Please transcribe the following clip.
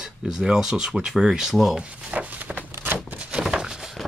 is they also switch very slow.